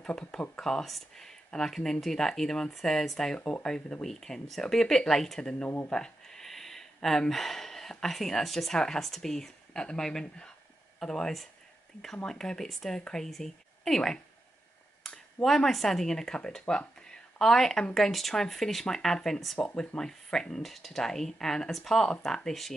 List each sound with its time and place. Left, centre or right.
0.0 s speech: centre
15.0 s a sound: centre
15.4 s speech: centre